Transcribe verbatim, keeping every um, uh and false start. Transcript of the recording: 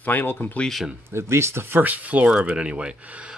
Final completion, at least the first floor of it anyway.